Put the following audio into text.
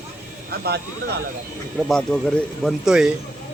इकडे भात वगैरे बनतोय.